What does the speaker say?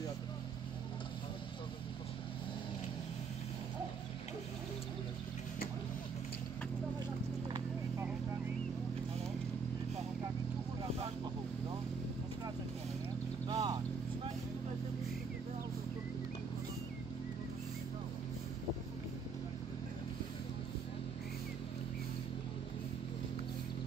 Tak. Przynajmniej tutaj te miejsce, gdzie te auto.